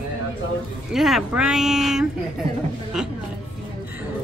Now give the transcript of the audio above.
You have Brian.